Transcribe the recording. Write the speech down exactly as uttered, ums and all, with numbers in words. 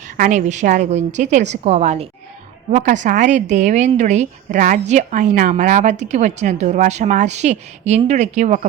అనే విషయాల గురించి తెలుసుకోవాలి. ఒకసారి దేవేంద్రుడి రాజ్యం అయిన అమరావతికి వచ్చిన దుర్వాస మహర్షి ఇంద్రుడికి ఒక.